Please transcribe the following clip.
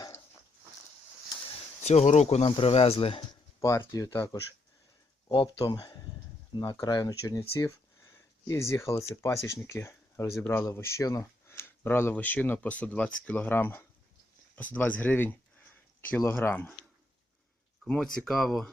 Цього року нам привезли партію також оптом на країну Чернівців. І з'їхалися пасічники, розібрали вощину, брали вощину по 120 кг, по 120 гривень кілограм. Кому цікаво,